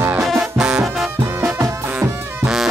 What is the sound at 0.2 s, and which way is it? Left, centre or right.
Music, centre.